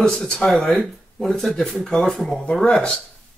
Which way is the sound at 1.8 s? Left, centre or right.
Centre.